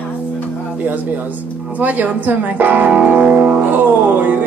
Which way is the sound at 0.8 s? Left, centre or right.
Right.